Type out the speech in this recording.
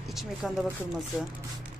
İç mekanda bakılması.